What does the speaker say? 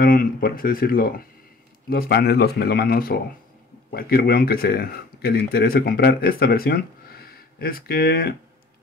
Por así decirlo, los fans, los melómanos o cualquier weón que le interese comprar esta versión, es que